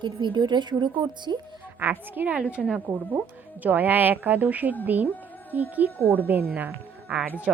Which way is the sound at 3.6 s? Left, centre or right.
Right.